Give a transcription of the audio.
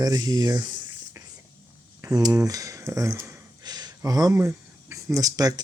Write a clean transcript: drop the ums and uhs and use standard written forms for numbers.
Енергії гами на спектрі.